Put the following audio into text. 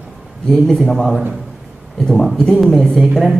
ගේන්නේ සිනමාවට එතුමා. ඉතින් මේ සේකරන්.